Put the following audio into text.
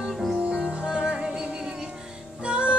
Buhay.